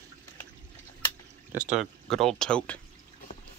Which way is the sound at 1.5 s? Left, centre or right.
Right.